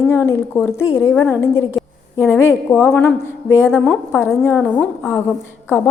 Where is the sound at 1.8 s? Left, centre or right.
Centre.